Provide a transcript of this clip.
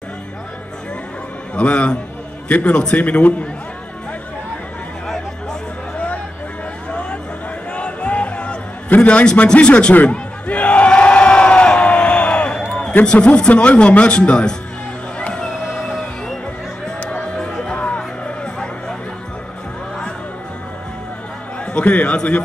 Aber gebt mir noch 10 Minuten. Findet ihr eigentlich mein T-Shirt schön? Ja! Gibt's für 15 Euro am Merchandise. Okay, also hier.